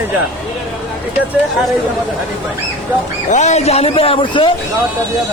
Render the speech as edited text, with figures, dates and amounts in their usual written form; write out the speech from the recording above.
ঠিক আছে, আর এই যে আমাদের হানিফ ভাই। এই যে হানিফ ভাই অবশ্য।